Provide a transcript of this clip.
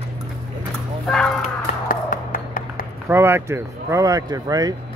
Proactive, proactive, right?